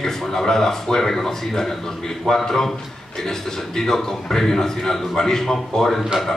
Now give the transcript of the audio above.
Que Fuenlabrada fue reconocida en el 2004 en este sentido con Premio Nacional de Urbanismo por el tratamiento.